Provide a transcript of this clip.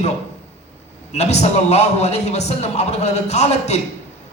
நபி ஸல்லல்லாஹு அலைஹி வஸல்லம் அவர்களது காலத்தில்.